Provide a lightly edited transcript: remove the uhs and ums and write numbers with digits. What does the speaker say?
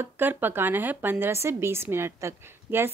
कर पकाना है 15 से 20 मिनट तक। गैस।